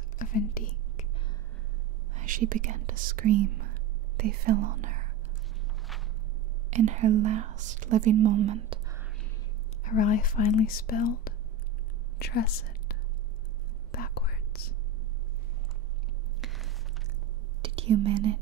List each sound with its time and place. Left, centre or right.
0.2 s whispering: left
2.1 s speech: right
6.7 s speech: right
9.8 s a woman's voice: left
13.9 s whispering: left
16.3 s a sound: centre
17.6 s whispering: right